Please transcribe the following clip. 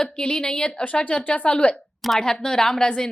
केली नाहीयेत अशा चर्चा चालू आहेत. माढ्यातनं रामराजे.